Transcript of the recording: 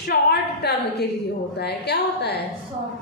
Short term के लिए होता है। क्या होता है?